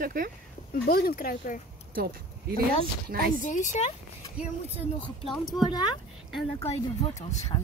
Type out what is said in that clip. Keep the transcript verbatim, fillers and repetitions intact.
Ook weer? Een bodemkruiper. Top. Ilias, nice. En deze, hier moet het nog geplant worden. En dan kan je de wortels gaan.